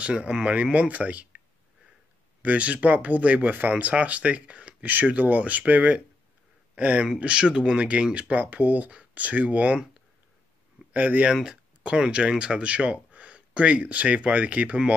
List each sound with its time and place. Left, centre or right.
0.0 s speech: right
2.4 s speech: right
4.8 s speech: right
8.4 s speech: right
10.9 s speech: right
11.8 s speech: right